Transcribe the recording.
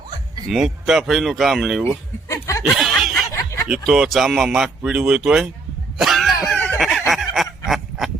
મુક્તા ફઈનું કામ નહીં હો. એ તો ચામાં માખ પીડ્યું હોય તોય.